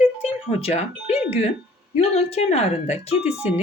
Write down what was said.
Hoca bir gün yolun kenarında kedisini